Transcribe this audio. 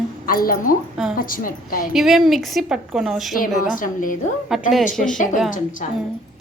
అల్లము, పచ్చిమిరపకాయలు. ఇవేం మిక్సీ పట్టుకొని అవసరం లేదా? ఏం అవసరం లేదు. అట్లే వేసేసేదా? దంచుకుంటే కొంచెం చాలు.